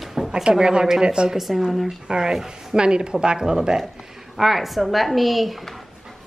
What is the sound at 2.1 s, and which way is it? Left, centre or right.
A woman's voice, right.